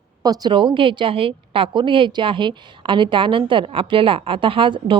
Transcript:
पसरवून घ्यायचे आहे, टाकून घ्यायचे आहे. आणि त्यानंतर आपल्याला आता हा.